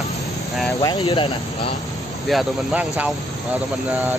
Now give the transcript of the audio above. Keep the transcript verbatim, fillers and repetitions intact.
À, quán ở dưới đây nè. Đó. Bây giờ tụi mình mới ăn xong rồi tụi mình.